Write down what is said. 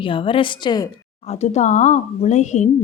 Everest. அதுதான் உலகின்.